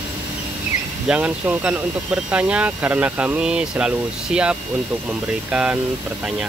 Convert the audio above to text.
Jangan sungkan untuk bertanya karena kami selalu siap untuk memberikan pertanyaan.